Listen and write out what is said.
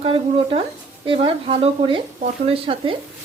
লঙ্কার গুঁড়োটা এবার ভালো করে পটলের সাথে